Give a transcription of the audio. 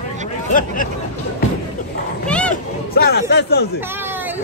Sarah, say something. Hi.